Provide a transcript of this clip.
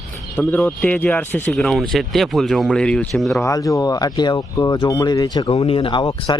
તો મિત્રો, તે જે આરસીસી ગ્રાઉન્ડ છે તે ફૂલ જોવા મળી રહ્યું છે. મિત્રો, હાલ જો આટલી આવક જોવા મળી રહી છે ઘઉંની અને આવક સારી.